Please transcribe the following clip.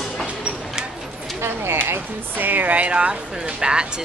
Okay, I can say right off from the bat,